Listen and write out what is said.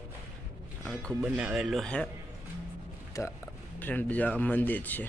આખું બનાવેલું છે. તો ફ્રેન્ડ, જો આ મંદિર છે.